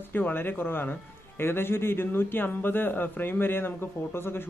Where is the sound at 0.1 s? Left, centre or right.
Left.